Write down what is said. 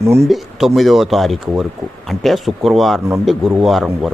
నుండి 9వ తారీఖు వరకు, అంటే శుక్రవారం నుండి గురువారం వరకు.